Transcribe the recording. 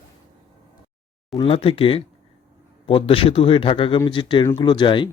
খুলনা থেকে পদ্মা সেতু হয়ে ঢাকাগামী যে ট্রেনগুলো যায়,